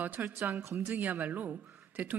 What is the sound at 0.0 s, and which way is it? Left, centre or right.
A man's voice, right.